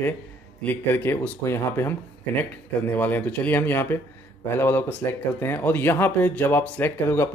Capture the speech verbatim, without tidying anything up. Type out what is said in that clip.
Click करके उसको यहाँ पे हम कनेक्ट करने वाले हैं। तो चलिए हम यहाँ पे पहला वाला को सिलेक्ट करते हैं और यहाँ पे जब आप सिलेक्ट करोगे।